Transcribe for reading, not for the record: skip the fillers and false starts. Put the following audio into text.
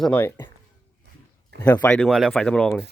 สักหน่อย ไฟดึงมาแล้วไฟสำรองเนี่ย